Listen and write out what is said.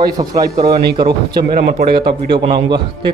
भाई सब्सक्राइब करो या नहीं करो, जब मेरा मन पड़ेगा तब वीडियो बनाऊंगा।